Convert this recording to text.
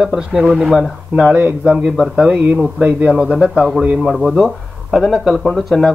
ಪ್ರಶ್ನೆಗಳು ನಿಮ್ಮ ನಾಳೆ ಎಕ್ಸಾಮ್ಗೆ ಬರ್ತವೆ, ಏನು ಉತ್ತರ ಇದೆ ಅನ್ನೋದನ್ನು ತಾವುಗಳು ಏನು ಮಾಡ್ಬೋದು, ಅದನ್ನು ಕಲ್ಕೊಂಡು ಚೆನ್ನಾಗಿ.